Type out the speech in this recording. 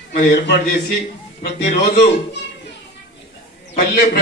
మరి ఏర్పాటు చేసి ప్రతిరోజు పల్లె.